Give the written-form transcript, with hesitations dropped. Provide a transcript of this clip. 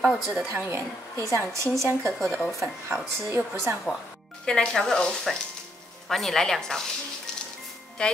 爆汁的汤圆，配上清香可口的藕粉，好吃又不上火。先来调个藕粉，往里来2勺，加一。